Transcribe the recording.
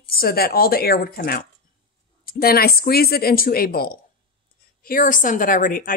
so that all the air would come out. Then I squeeze it into a bowl. Here are some that I